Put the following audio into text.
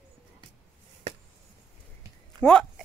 What?